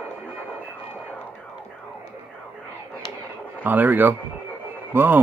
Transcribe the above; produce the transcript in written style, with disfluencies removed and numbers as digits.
Oh, there we go. Boom.